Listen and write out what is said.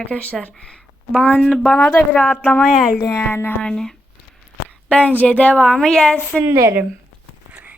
Arkadaşlar. Bana da bir rahatlama geldi yani hani. Bence devamı gelsin derim.